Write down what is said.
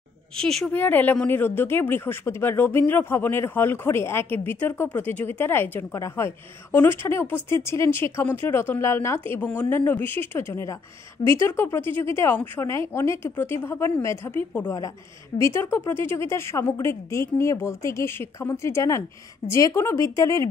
শিশুবিহার এলামনির উদ্যোগে বৃহস্পতিবার রবীন্দ্র ভবনের হলঘরে এক বিতর্ক প্রতিযোগিতার আয়োজন করা হয়। অনুষ্ঠানে উপস্থিত ছিলেন শিক্ষামন্ত্রী রতনলাল নাথ এবং অন্যান্য বিশিষ্টজনেরা। বিতর্ক প্রতিযোগিতায় অংশ নেয় অনেক প্রতিভাবান মেধাবী পড়ুয়ারা। বিতর্ক প্রতিযোগিতার সামগ্রিক দিক নিয়ে বলতে গিয়ে শিক্ষামন্ত্রী জানান, যে কোনো বিদ্যালয়ের